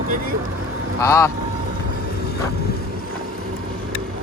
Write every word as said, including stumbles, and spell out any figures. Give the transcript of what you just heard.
હા.